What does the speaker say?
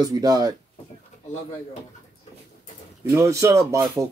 We died. I love that, y'all. You know what? Shut up, bifocal.